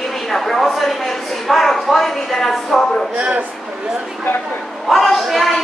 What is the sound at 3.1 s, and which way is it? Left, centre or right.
Speech, right.